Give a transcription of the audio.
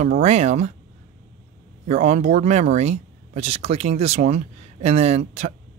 RAM, your onboard memory, by just clicking this one, and then